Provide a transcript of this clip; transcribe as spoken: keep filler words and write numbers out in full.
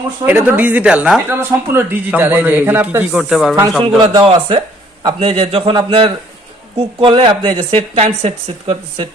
এটা তো ডিজিটাল না? এটা হলো সম্পূর্ণ ডিজিটাল। এই যে এখানে সম্পূর্ণ কি আপনার কি করতে পারবেন সব ফাংশন গুলো দেওয়া আছে। আপনি যে যখন আপনার কুক করলে আপনি এই যে set time set set করতে সেট।